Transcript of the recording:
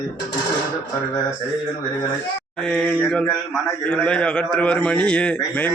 பருவ செயல்களும் விரைகளை எங்கள் மன இல்லை அகற்றுவர் மணியே. மெய்.